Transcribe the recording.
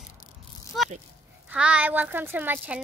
Hi, welcome to my channel.